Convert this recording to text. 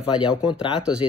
Avaliar o contrato, às vezes.